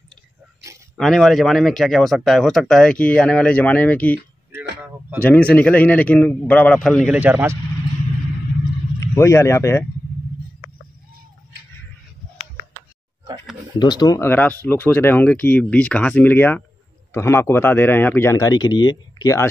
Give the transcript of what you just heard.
आने वाले ज़माने में क्या क्या हो सकता है। हो सकता है कि आने वाले ज़माने में कि ज़मीन से निकले ही नहीं, लेकिन बड़ा बड़ा फल निकले 4-5। वही हाल यहाँ पे है। दोस्तों, अगर आप लोग सोच रहे होंगे कि बीज कहाँ से मिल गया, तो हम आपको बता दे रहे हैं आपकी जानकारी के लिए कि आज।